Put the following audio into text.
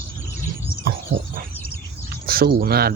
โอ้โห สู้น่า